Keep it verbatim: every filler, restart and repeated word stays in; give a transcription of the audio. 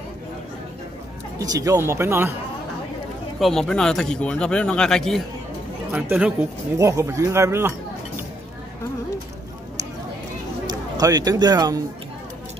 一起给我们边那呢，给我们边那他去过，那边那个该去，tên nó cũng cũng có cái chuyện ngay bên nào. 可以等等。